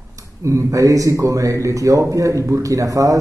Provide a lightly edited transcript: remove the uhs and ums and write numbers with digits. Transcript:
In paesi come l'Etiopia, il Burkina Faso.